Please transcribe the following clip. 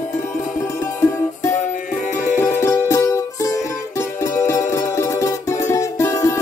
Όρφανε.